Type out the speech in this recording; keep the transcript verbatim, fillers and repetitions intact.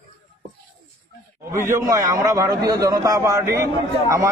অভিযোগ নয়, আমরা ভারতীয় জনতা পার্টি। আমার।